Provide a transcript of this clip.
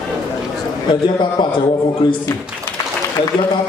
Ẹ jẹ́ ká pàtẹ́wọ́ fún Kristi. Ẹ jẹ́ ká.